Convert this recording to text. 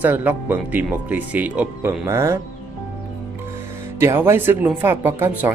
ၸႂ်ႉလွၵ်းပိူင်တီႇမူဝ်ႇၶရေႇသီႇ ဢုပ်ႉပိူင်ႇမႃး။ တႄႇဢဝ်ဝၢႆးသိုၵ်းလုမ်ႈၾႃႉ ပွၵ်ႈၵမ်းသွင်